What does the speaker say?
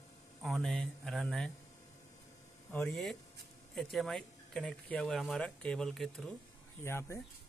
On है, run है। और ये HMI connect किया हुआ है हमारा केबल के थ्रू यहाँ पे।